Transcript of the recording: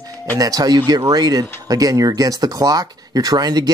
And that's how you get raided. Again, you're against the clock. You're trying to get